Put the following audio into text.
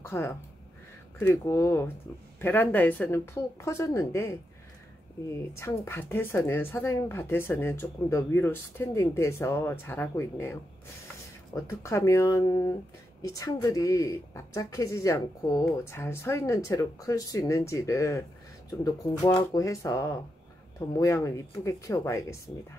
커요. 그리고 베란다에서는 푹 퍼졌는데 이 창 밭에서는, 사장님 밭에서는 조금 더 위로 스탠딩 돼서 자라고 있네요. 어떻게 하면 이 창들이 납작해지지 않고 잘 서 있는 채로 클 수 있는지를 좀 더 공부하고 해서 더 모양을 이쁘게 키워봐야겠습니다.